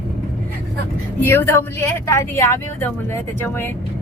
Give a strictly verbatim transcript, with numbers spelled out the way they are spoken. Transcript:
येऊ दमली आहे आणि आम्ही दमलो आहे, त्याच्यामुळे.